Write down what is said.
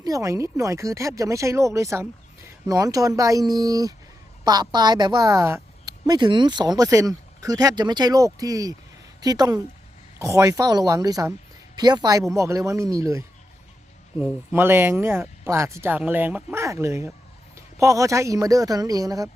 หน่อยนิดหน่อยคือแทบจะไม่ใช่โรคด้วยซ้ำ หนอนชอนใบมี ปะปลายแบบว่าไม่ถึง 2%คือแทบจะไม่ใช่โรคที่ต้อง คอยเฝ้าระวังด้วยซ้ำเพี้ยไฟผมบอกเลยว่าไม่มีเลย โอ้แมลงเนี่ยปราศจากแมลงมาก ๆ เลยครับ พ่อเขาใช้อีมาเดอร์เท่านั้นเองนะครับ